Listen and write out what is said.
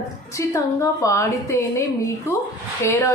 ఖచ్చితంగా వాడితేనే మీకు హెయిర్.